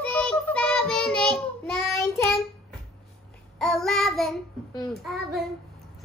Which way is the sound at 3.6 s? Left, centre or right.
Centre.